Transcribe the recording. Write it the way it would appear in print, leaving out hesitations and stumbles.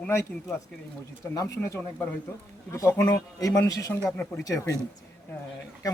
ওনাই কিন্তু আজকের এই মসজিদটার নাম শুনেছে অনেকবার হয়তো, কিন্তু কখনো এই মানুষের সঙ্গে আপনার পরিচয় হয়নি। কেমন?